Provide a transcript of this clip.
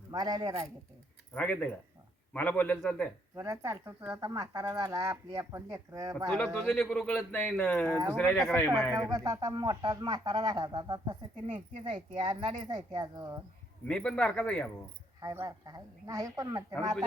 मला लय राग येते. राग येते का? मला बोलायला चालतंय? तुला चालतो, तुझा आता म्हातारा झाला, आपली आपण लेकरं. मग तुला तुझं लेकरू कळत नाही ना, दुसऱ्या लेकरा माया करते. आता मोठा म्हातारा झाला आता, तसं ती नेमकीच आहे, ती अनाडीच आहे ती अजून. मी पण बारकाच आहे भाऊ. हाय बारका हाय, नाही कोण म्हणते मग आता. तुझ्या.